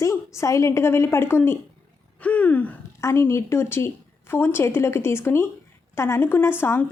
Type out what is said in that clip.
సైలెంట్గా వెళ్ళి పడుకుంది. అని నిట్టూర్చి ఫోన్ చేతిలోకి తీసుకుని తను అనుకున్న సాంగ్.